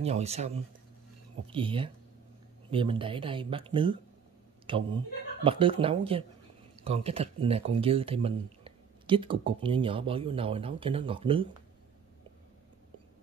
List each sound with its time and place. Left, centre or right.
0.0 s speech: right
1.5 s speech: centre